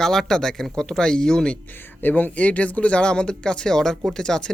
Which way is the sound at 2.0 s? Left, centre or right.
Left.